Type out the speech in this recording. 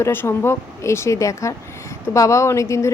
সম্ভব এসে দেখার। তো বাবাও অনেক দিন ধরে।